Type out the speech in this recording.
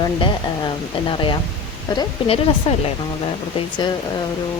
അതുകൊണ്ട് എന്താ പറയുക, പിന്നെ ഒരു രസമല്ലേ നമ്മൾ പ്രത്യേകിച്ച് ഒരു.